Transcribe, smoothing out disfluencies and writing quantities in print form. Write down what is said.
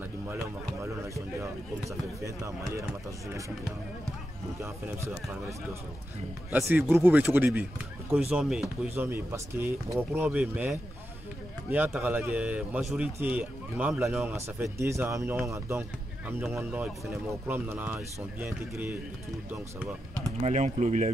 Na di Maliyɛnw ma ka Maliyɛnw nisɔndiya, comme ça fait 20 ans Mali yɛrɛ ma taa Jeux Olympiques la, pour que an fɛnɛ bɛ se ka palmarès dɔ sɔrɔ. Lasi, groupe bɛ cogo di bi? Cohésion bɛ yen, cohésion bɛ yen, parce que mɔgɔ kuraw bɛ yen, mais n'i y'a ta k'a lajɛ, majorité bi m'an bila ɲɔgɔn kan, ça fait 2 ans an bɛ ɲɔgɔn kan, donc an bɛ ɲɔgɔn dɔn. Et puis fɛnɛ mɔgɔ kura min nana, ils sont bien intégrés et tout, donc ça va. Maliyɛnw tulo b'i la.